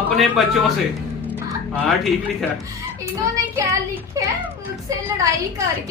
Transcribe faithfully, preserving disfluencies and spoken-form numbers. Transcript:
अपने बच्चों से। हाँ, ठीक लिखा है। इन्होंने क्या लिखा है? मुझसे लड़ाई करके।